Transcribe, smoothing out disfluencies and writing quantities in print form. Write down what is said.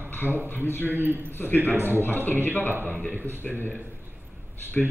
紙中につけてちょっと短かったんでエクステでして。